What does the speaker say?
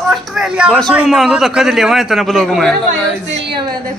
Australia. बस वो मान तो धक्का दे लेवा इतना ब्लॉग में। ऑस्ट्रेलिया में।